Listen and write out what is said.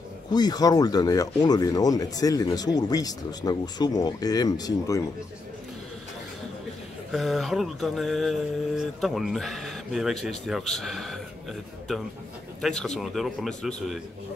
Kui haruldane ja oluline on, et selline suur võistlus nagu Sumo EM siin toimub? Haruldane ta on meie väikse Eesti jaoks, et täiskasvanud Euroopa meistrivõistlusi.